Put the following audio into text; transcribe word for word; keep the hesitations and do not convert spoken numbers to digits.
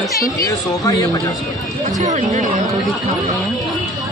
ये सौ का, ये पचास का। अंकल दिखा रहे हैं।